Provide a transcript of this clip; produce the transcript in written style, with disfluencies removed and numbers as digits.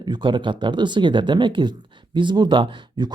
Yukarı katlarda ısı gelir. Demek ki biz burada yukarı